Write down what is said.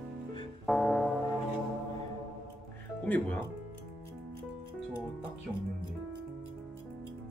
꿈이 뭐야? 저 딱히 없는데.